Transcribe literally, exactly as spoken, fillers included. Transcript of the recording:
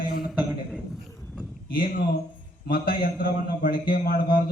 ತಗೊಂಡಿದೆ. ಏನು ಮತಯಂತ್ರವನ್ನು ಬಳಕೆ ಮಾಡಬಾರ್ದು.